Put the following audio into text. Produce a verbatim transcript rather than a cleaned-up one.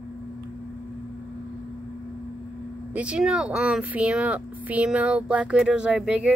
Did you know um female female black widows are bigger?